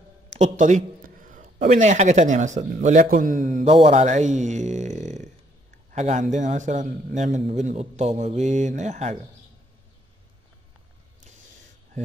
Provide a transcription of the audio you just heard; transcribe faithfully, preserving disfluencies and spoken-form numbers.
القطة دي ما بين اي حاجة تانية مثلا، وليكن ندور على اي حاجة عندنا مثلا، نعمل ما بين القطة وما بين اي حاجة.